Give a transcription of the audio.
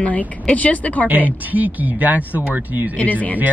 Like, it's just the carpet. Antique, that's the word to use. It is antique.